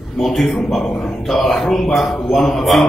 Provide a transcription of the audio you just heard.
Montirumba, porque nos gustaba la rumba, Cubano.